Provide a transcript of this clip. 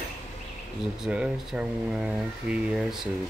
Rực rỡ trong khi sử.